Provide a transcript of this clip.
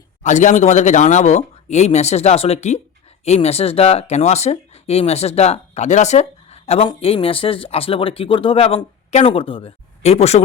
আজকে আমি তোমাদেরকে জানাবো এই মেসেজটা আসলে কি, এই মেসেজটা কেন আসে, এই মেসেজটা কাদের আসে এবং এই মেসেজ আসলে পরে কী করতে হবে এবং কেন করতে হবে। এই প্রশ্নগুলো।